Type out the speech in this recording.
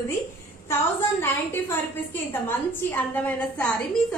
1095 rupees కి ఇంత మంచి అందమైన శారీ మీ.